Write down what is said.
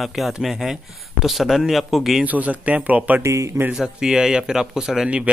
आपके हाथ में है तो सडनली आपको गेन्स हो सकते हैं, प्रॉपर्टी मिल सकती है, या फिर आपको सडनली।